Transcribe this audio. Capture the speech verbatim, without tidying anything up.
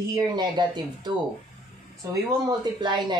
Here, negative two. So we will multiply